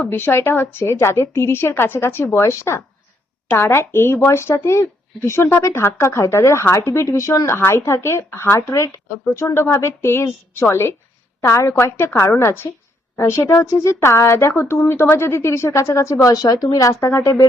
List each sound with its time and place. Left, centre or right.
0.1 s speech: left
11.9 s speech: left